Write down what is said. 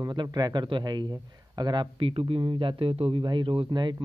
मतलब ट्रैकर तो है ही है। अगर आप P2P में भी जाते हो तो भी भाई रोज़ नाइट।